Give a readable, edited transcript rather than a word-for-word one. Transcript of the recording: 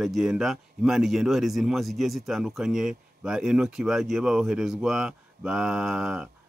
Iragenda, Imana igenda yohereza intumwa zigiye zitandukanye, ba Enoki bagiye boherezwa, ba.